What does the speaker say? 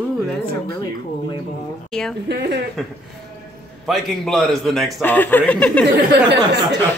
Ooh, that is a really cool label. Yeah. Viking Blood is the next offering.